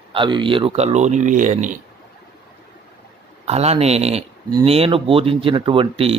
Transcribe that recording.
అవి ఎరుకలోనివే అని. అలానే నేను బోధించినటువంటి